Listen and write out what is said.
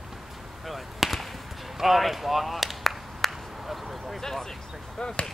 Oh, nice block. That's a great block. 7-6. 7-6.